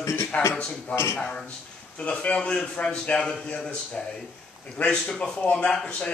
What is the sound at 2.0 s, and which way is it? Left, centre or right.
A man's voice, left.